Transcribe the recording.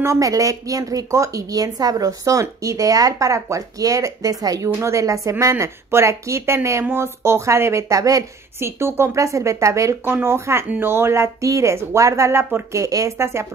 Un omelette bien rico y bien sabrosón, ideal para cualquier desayuno de la semana. Por aquí tenemos hoja de betabel. Si tú compras el betabel con hoja, no la tires, guárdala porque esta se